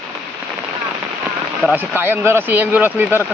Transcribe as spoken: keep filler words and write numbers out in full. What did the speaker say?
तर अशी कायम जर अशी एकजूट असली तर.